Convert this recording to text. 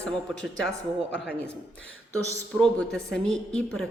Самопочуття свого організму. Тож спробуйте самі і переконайтеся.